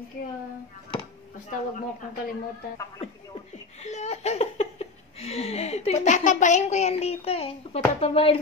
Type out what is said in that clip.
Thank you ah. Basta wag mo akong kalimutan. Patatabain ko yan dito eh. Patatabain.